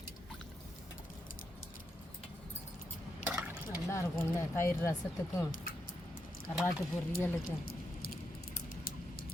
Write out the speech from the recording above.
நல்லா இருக்கும் இந்த தயிர் ரசத்துக்கும் கருவாட்டு பொரியலுக்கும்.